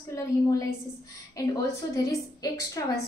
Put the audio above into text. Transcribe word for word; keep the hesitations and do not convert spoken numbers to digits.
Hemolysis and also there is extravascular.